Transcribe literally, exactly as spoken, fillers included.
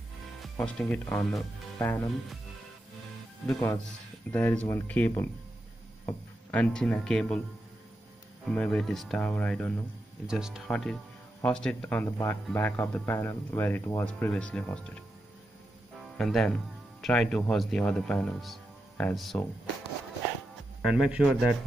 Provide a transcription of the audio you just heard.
Hosting it on the panel because there is one cable, of antenna cable, maybe it is tower, I don't know. You just hot it, hoist it on the back, back of the panel where it was previously hosted, and then try to host the other panels as so, and make sure that